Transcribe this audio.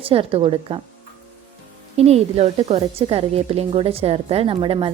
ചേർത്ത് കൊടുക്കാം. ഇനി ഇതിലോട്ട് കുറച്ച് കറിവേപ്പിലയും കൂടെ ചേർത്താൽ നമ്മുടെ